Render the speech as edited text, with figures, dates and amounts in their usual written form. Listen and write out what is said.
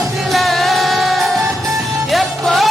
எப்போ.